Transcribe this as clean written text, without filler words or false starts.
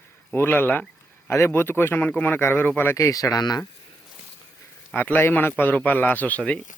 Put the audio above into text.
ఊర్లల్లో. అదే బూత్ కోసినాం అనుకో మనకు 60 రూపాయలకే ఇస్తాడు అన్న. అట్లా అయ్యి మనకు 10 రూపాయలు లాస్ వస్తుంది.